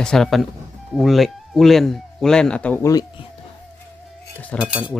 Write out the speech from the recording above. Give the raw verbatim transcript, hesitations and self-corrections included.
Sarapan ule, ulen, ulen atau uli. Kita sarapan.